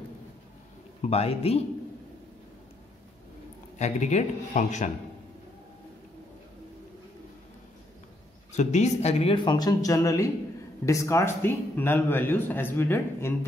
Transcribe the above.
by the aggregate function. So these aggregate functions generally discards the null values as we did in